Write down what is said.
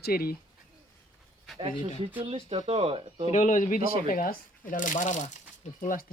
Cherry. 146টা তো। এটা হলো বিদেশি একটা গাছ, এটা হলো বারাবা, ফুল আসতে।